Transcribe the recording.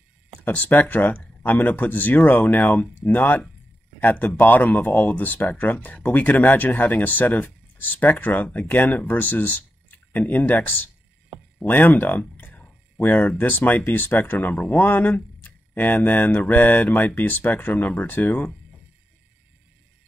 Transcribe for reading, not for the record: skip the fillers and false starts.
of spectra. I'm going to put 0 now, not at the bottom of all of the spectra, but we could imagine having a set of spectra, again, versus an index lambda, where this might be spectrum number 1, and then the red might be spectrum number 2.